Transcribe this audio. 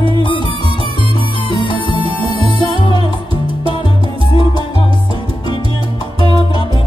Y es que tú no sabes para qué sirven los sentimientos de otra persona.